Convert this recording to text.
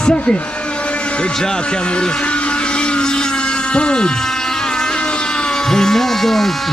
Second. Good job, Kenwoody. Third. And that goes.